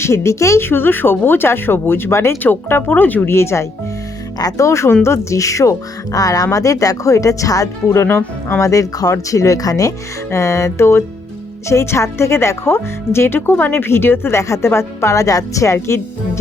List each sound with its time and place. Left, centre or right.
0.0 s speech: left
3.3 s speech: left
4.4 s speech: left